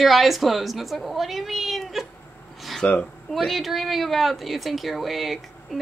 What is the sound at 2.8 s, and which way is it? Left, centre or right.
Speech, centre.